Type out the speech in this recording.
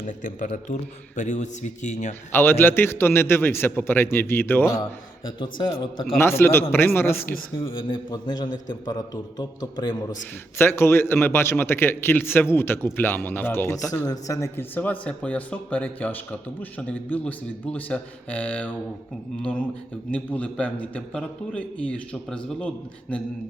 Температур в період цвітіння. Але для тих, хто не дивився попереднє відео, Да, то це от така наслідок проблема приморозків. Наслідків понижених температур, тобто приморозків. Це коли ми бачимо таке кільцеву таку пляму навколо, так? Це не кільцева, це поясок перетяжка, тому що не відбулося, не були певні температури, і що призвело не,